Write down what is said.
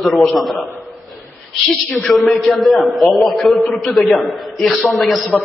Rivojlantiradi. Hech kim ko'rmayotganda ham Alloh ko'rib turibdi degan ehson degan sifat.